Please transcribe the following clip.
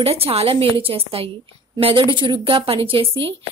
కూడా చాలా మేలు చేస్తాయి. మెదడు చురుగ్గా పనిచేసి.